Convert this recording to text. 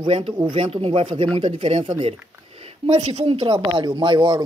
O vento não vai fazer muita diferença nele. Mas se for um trabalho maior,